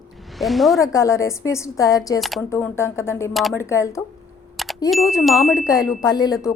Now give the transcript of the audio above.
ఎన్నో రకాల రెసిపీస్ తయారు చేసుకుంటూ ఉంటాం కదండి మామిడికాయలతో. ఈరోజు మామిడికాయలు పల్లీలతో